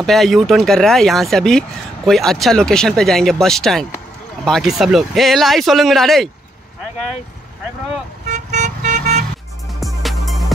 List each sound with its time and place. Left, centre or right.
0.0 s speech: centre
8.3 s vehicle: right
9.8 s music: centre